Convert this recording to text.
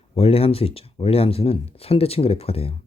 원래 함수 있죠. 원래 함수는 선대칭 그래프가 돼요.